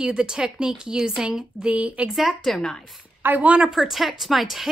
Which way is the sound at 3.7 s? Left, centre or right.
Centre.